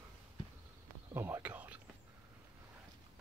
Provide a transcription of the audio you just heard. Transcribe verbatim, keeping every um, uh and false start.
Oh my God.